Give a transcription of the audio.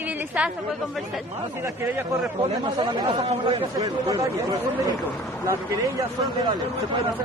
Civilizada se puede conversar. No, si las querellas corresponden, no son amenazas como las que haces tú en la calle, no son delitos. Las querellas son legales, se pueden hacer.